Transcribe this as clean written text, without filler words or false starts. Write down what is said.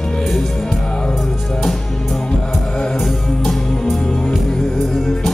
Is the knowledge that no matter who you're with.